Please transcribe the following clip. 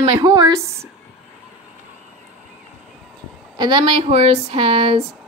My horse. And then my horse has